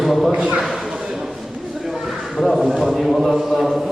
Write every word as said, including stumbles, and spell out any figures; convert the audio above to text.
Złapać. Brawo, pani Jolanta.